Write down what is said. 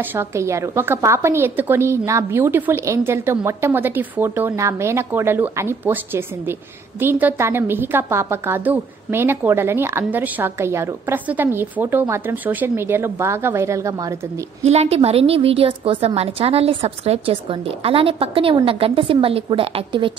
Shock అయ్యారు. ఒక పాపని ఎత్తుకొని నా బ్యూటిఫుల్ ఏంజల్ తో మొట్టమొదటి ఫోటో నా మేనకోడలు అని పోస్ట్ చేసింది. దీంతో తాను మిహికా పాప కాదు మేనకోడలని అందరూ షాక్ అయ్యారు. ప్రస్తుతం ఈ ఫోటో మాత్రం సోషల్ మీడియాలో బాగా వైరల్ గా మారుతుంది. ఇలాంటి మరిన్ని వీడియోస్ కోసం మన ఛానల్ ని సబ్స్క్రైబ్ చేసుకోండి. అలానే పక్కనే ఉన్న గంట సింబల్ ని కూడా యాక్టివేట్.